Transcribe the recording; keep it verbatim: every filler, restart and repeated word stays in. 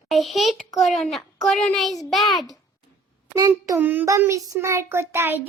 I hate corona. Corona is bad. ನಾನು ತುಂಬಾ miss ಮಾಡ್ಕೋತಾ ಇದ್ದೀನಿ.